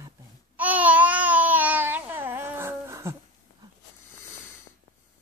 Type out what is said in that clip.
Happen.